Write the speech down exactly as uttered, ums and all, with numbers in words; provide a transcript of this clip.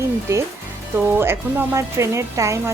তিনটে। তো এখনও আমার ট্রেনের টাইম।